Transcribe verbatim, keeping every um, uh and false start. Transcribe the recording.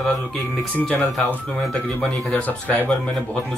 था, जो कि एक मिक्सिंग चैनल था। उसमें मैंने तकरीबन एक हज़ार सब्सक्राइबर मैंने बहुत।